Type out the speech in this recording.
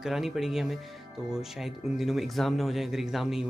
करानी पड़ेगी हमें, तो शायद उन दिनों में एग्ज़ाम ना हो जाए। अगर एग्ज़ाम नहीं।